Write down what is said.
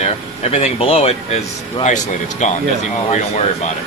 Everything below it is isolated. It's gone. Doesn't even, we don't worry about it.